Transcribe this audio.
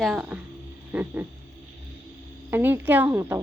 จ้า อันนี้แก้วของตะ